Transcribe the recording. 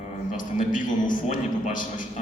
Власне, на білому фоні побачили, що там.